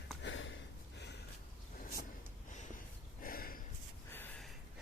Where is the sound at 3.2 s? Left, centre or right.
Left.